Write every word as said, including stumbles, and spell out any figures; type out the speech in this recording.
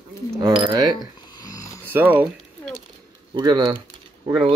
All right. So we're gonna we're gonna.